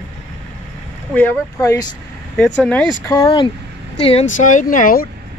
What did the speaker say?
We have it priced. It's a nice car on the inside and out.